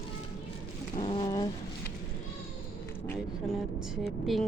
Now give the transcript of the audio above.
আর এখানে হচ্ছে পিঙ্ক।